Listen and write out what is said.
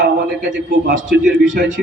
আমাদের কাছে খুব আশ্চর্যের বিষয় ছিল।